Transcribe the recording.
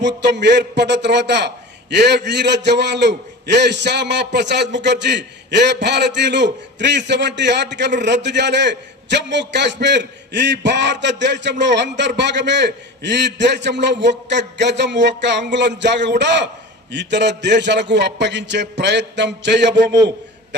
ప్రభుత్వం ఏర్పడ్డ తర్వాత ఏ వీర జవాన్లు, ఏ శ్యామా ప్రసాద్ ముఖర్జీ, ఏ భారతీయులు 370 ఆర్టికల్ రద్దు చేయాలి. జమ్మూ కాశ్మీర్ ఈ భారతదేశంలో అంతర్భాగమే. ఈ దేశంలో ఒక్క గజం ఒక్క అంగుళం జాగ కూడా ఇతర దేశాలకు అప్పగించే ప్రయత్నం చేయబోము.